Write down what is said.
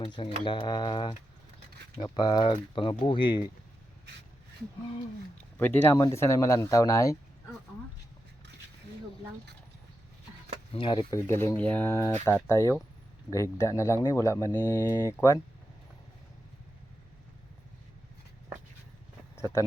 Man sang ila nga pagpangabuhi. Pwede namon di sa malantaw, Nay? Oo. Lihog lang. Ngari paggaling iya tatay, oh. Gahigda na lang ni, wala man ni kwan. Sa